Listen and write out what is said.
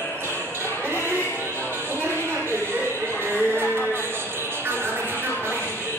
Ini.